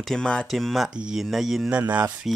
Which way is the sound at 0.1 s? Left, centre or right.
Centre.